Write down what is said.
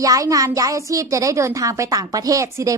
ย้ายงานย้ายอาชีพ จะได้เดินทางไปต่างประเทศ สิได้